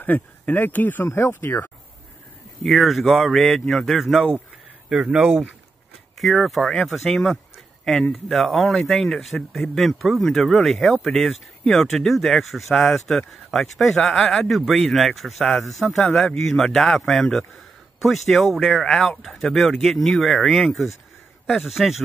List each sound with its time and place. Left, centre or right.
0.0 s speech: left
2.6 s speech: centre
6.1 s speech: centre